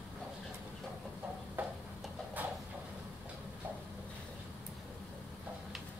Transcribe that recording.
(no speech)